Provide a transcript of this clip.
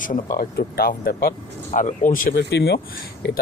পাওয়া একটু টাফ ব্যাপার। আর ওল্ড শেপের প্রিমিও এটা।